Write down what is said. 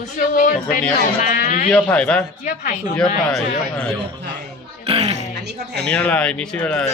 ชู ของคนนี้ เป็นหน่อไม้ นี่เยื่อไผ่ปะ เยื่อไผ่หน่อ เยื่อไผ่เยื่อไผ่ อันนี้เขาแถม อันนี้อะไรนี่ชื่ออะไร